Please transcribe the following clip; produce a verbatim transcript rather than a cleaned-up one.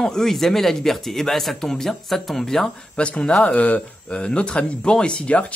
Eux, ils aimaient la liberté. Et ben ça tombe bien, ça tombe bien, parce qu'on a euh, euh, notre ami Ban et Cigare.